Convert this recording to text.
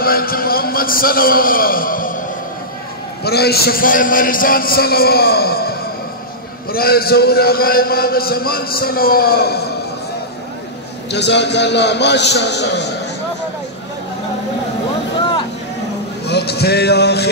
بیت محمد صلوات، برای شفای مریضان صلوات، برای ظهور آقا امام زمان صلوات. جزاک الله، ماشاءالله. وقت.